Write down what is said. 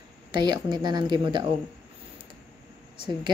Taya ko ni tanan kay mo daog. So.